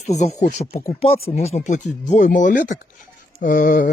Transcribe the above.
За вход, чтобы покупаться, нужно платить. Двое малолеток.